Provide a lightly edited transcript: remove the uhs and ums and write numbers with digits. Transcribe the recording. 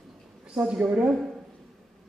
Кстати говоря,